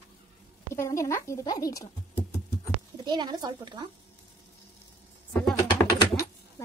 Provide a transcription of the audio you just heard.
இப்போ இது வந்து என்னன்னா இது இப்போ இதை இடிச்சுக்கலாம். இப்போ தேவையான அளவு சால்ட் போட்டுக்கலாம். நல்லா வந்து நான் இடிச்சுக்கிறேன்.